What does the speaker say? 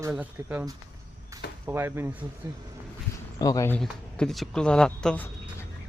लागते कारण पाय बी निसरते. हो काय, किती चिखल झाला आत्ताच.